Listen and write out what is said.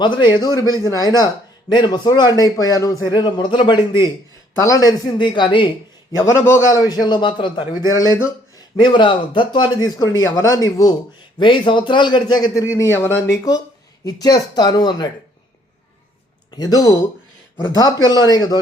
మొదట యదువుని పిలిచిన ఆయన, నేను ముసలివాడిని అయిపోయాను, శరీరం ముడతలు పడింది, తల నెరిసింది, కానీ యవన భోగాల విషయంలో మాత్రం తనివి తీరలేదు. నీవు నా వృద్ధత్వాన్ని తీసుకుని నీ యవనాన్ని ఇవ్వు, 1000 సంవత్సరాలు గడిచాక తిరిగి నీ యవనాన్ని నీకు ఇచ్చేస్తాను అన్నాడు. యదువు వృద్ధాప్యంలో అనేక